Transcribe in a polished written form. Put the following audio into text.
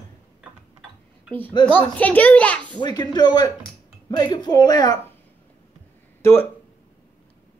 We got to do this. We can do it. Make it fall out. Do it.